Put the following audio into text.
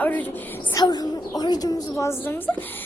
Sahur orucumuzu bozduğumuzda.